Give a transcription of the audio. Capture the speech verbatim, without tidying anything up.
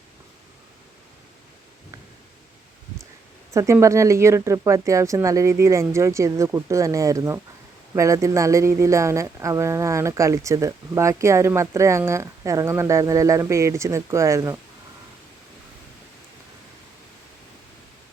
സത്യം പറഞ്ഞാൽ ഈ ഒരു ട്രിപ്പ് അത്യാവശ്യം നല്ല രീതിയിൽ എൻജോയ് ചെയ്തത് കുട്ടു തന്നെയായിരുന്നു. വെള്ളത്തിൽ നല്ല രീതിയിലാണ് അവനാണ് കളിച്ചത്. ബാക്കി ആരും അത്ര അങ്ങ് ഇറങ്ങുന്നുണ്ടായിരുന്നില്ല, എല്ലാവരും പേടിച്ച് നിൽക്കുമായിരുന്നു.